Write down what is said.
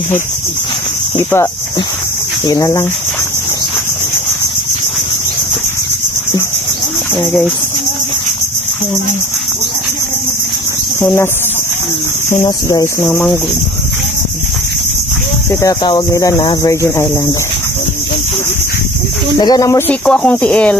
Di pa. Yun na lang. Ayan guys. Hunas. Hunas guys, mga mangrove. Ito tinatawag nila na Virgin Island. Naga na mursiko akong tiil.